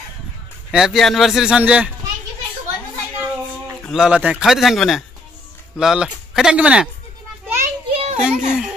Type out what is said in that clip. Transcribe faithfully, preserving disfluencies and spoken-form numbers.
Happy anniversary Sanjay. ल ल, thank खै त thank you भने। ल ल, खै thank you भने। Thank you.